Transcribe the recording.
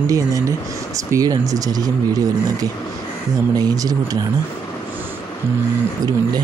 ചെയ്യുന്നതിന്റെ സ്പീഡ് അനുസരിച്ചായിരിക്കും വീഡിയോ വരുന്നത്. ഓക്കെ, ഇത് നമ്മുടെ ഏഞ്ചൽ കുട്ടനാണ്. ഒരു മിനിറ്റ്.